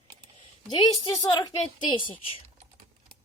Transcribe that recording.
245 тисяч.